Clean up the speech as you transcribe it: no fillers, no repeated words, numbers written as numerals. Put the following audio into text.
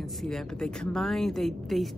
Can see that, but they combined, they